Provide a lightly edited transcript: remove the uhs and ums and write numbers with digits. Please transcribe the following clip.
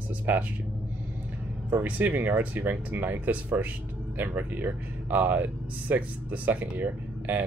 this past year. For receiving yards, he ranked 9th his first and rookie year, 6th the second year, and